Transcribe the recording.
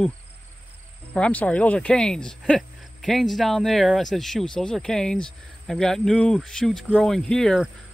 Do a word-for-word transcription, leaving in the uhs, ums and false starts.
Or I'm sorry, those are canes. Canes down there. I said shoots. Those are canes. I've got new shoots growing here.